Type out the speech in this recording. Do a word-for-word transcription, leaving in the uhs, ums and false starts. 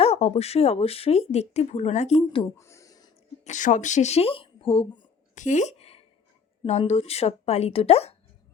অবশ্যই অবশ্যই দেখতে ভুলো না কিন্তু। সবশেষে ভোগ খেয়ে নন্দ উৎসব পালিতটা।